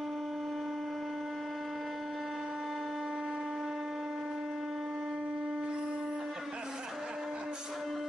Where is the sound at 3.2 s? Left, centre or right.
Right; by 4.2 s centre.